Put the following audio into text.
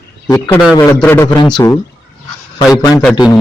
ఇక్కడ వీళ్ళిద్దరి డిఫరెన్స్ 5.13.